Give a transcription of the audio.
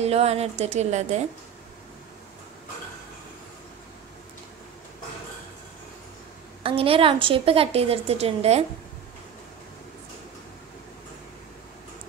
Yellow ആണ് എടുത്തിട്ടുള്ളത്. അങ്ങനെ round shape cut ചെയ്തെടുത്തിട്ടുണ്ട്.